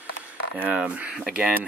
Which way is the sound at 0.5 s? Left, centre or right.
Right.